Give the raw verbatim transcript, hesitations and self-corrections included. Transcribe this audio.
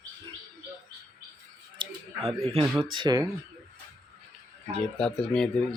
আর এখানে হচ্ছে যে তাঁতের মেয়েদের।